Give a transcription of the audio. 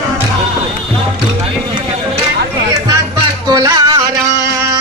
సద్భక్తులారా.